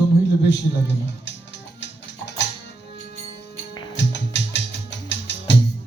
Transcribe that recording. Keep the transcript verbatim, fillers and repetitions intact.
হইলে বেশি লাগে না।